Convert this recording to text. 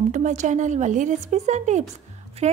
To my channel Valli recipes and tips.